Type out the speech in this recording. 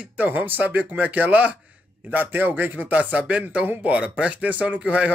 Então vamos saber como é que é lá? Ainda tem alguém que não tá sabendo? Então vambora. Presta atenção no que o Rei.